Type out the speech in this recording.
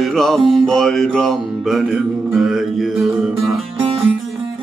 Bayram bayram benim neyime.